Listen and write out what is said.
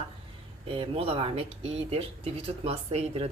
Mola vermek iyidir. Dibi tutmazsa iyidir.